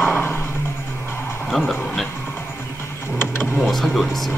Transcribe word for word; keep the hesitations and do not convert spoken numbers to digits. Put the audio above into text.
なんだろうね。もう作業ですよ。